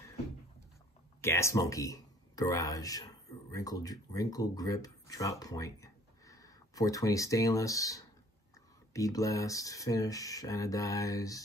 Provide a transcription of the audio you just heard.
Gas Monkey Garage, wrinkle grip drop point, 420 stainless, bead blast finish, anodized.